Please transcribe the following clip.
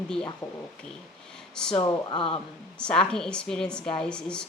Hindi ako okay. So, sa aking experience, guys, is